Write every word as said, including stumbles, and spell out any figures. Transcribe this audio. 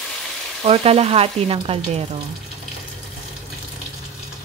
Or kalahati ng kaldero.